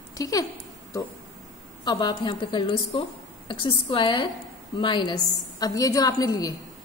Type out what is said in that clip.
ठीक है, तो अब आप यहाँ पे कर लो इसको x square minus, अब ये जो आपने लिए।